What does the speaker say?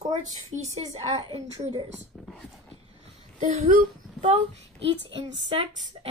Squirts feces at intruders. The hoopoe eats insects.